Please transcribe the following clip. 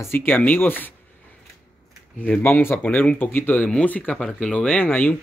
Así que amigos, les vamos a poner un poquito de música para que lo vean. Ahí un